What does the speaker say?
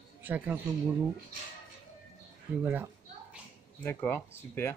Chacun son boulot. Et voilà. D'accord, super.